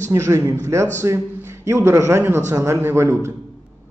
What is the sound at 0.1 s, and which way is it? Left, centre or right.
A man's voice, right.